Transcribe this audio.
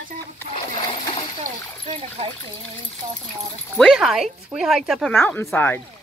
We hiked. We hiked up a mountainside.